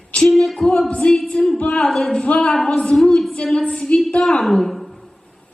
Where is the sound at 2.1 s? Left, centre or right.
Centre.